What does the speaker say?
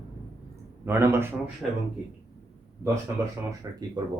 9 নম্বর সমস্যা এবং কি 10 নম্বর সমস্যা কি করব।